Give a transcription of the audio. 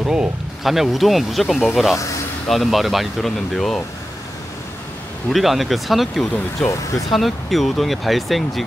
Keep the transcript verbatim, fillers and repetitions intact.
가면 우동은 무조건 먹어라 라는 말을 많이 들었는데요. 우리가 아는 그 사누키 우동 있죠? 그 사누키 우동의 발생지.